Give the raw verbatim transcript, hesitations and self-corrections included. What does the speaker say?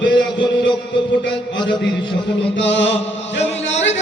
আগুন রক্ত ফোটায় আজাদির সফলতা। জমিনার।